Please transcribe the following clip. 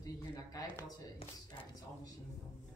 Die hier naar kijken, dat ze iets anders zien dan.